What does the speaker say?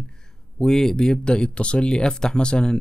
وبيبدأ يتصل لي. افتح مثلا.